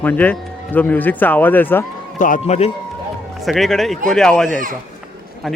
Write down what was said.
म्हणजे जो म्युझिकचा आवाज यायचा तो आतमध्ये सगळीकडे इक्वली आवाज यायचा. आणि